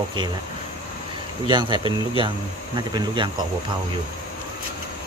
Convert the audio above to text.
โอเคแล้ว ลูกยางใส่เป็นลูกยางน่าจะเป็นลูกยางเกาะหัวเพาอยู่